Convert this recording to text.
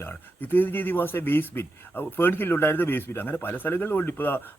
Tintinjeri was a waste bin, ഫേൺഹില്ലുണ്ടായിരുന്ന waste bin. അങ്ങനെ പല സ്ഥലങ്ങളിലും ഉണ്ട്. ഇപ്പോൾ.